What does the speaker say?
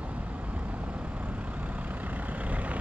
(no speech)